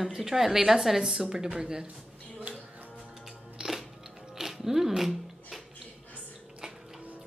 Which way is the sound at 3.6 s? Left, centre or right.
Right.